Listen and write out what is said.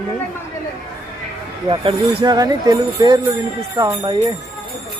ఎక్కడ చూసినా కానీ తెలుగు పేర్లు వినిపిస్తూ ఉన్నాయి.